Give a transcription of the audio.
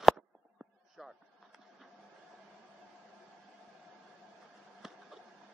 Shot.